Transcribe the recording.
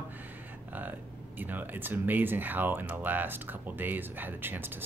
You know, it's amazing how in the last couple days I've had a chance to